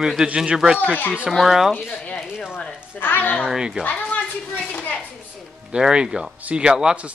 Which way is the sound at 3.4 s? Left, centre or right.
Centre.